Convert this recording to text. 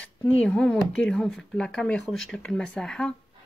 تنيهم وديريهم في البلاكار ما ياخذوش لك المساحة.